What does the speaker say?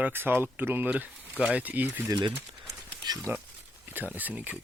Sağlık durumları gayet iyi fidelerin. Şuradan bir tanesinin kökü.